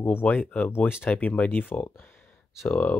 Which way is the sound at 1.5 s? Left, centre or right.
Left.